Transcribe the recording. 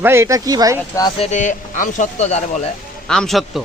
ভাই এটা কি ভাই? একটা আছে এটা আমসত্ত্ব যারে বলে। আমসত্ত্ব।